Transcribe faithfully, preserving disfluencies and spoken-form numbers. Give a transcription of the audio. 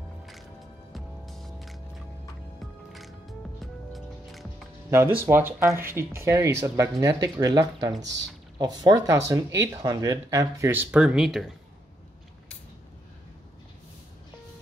Now this watch actually carries a magnetic reluctance of four thousand eight hundred amperes per meter.